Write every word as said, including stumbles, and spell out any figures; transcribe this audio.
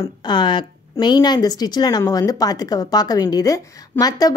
மெயினாக இந்த ஸ்டிச்சில் நம்ம வந்து பார்த்துக்க பார்க்க வேண்டியது. மற்ற.